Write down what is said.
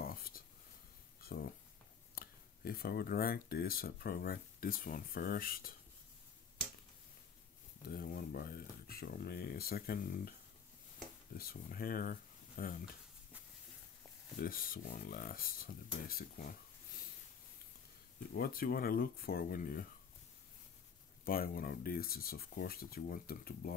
Soft. So if I would rank this, I'd probably rank this one first, then one by Xiaomi second, this one here, and this one last, the basic one. What you want to look for when you buy one of these is of course that you want them to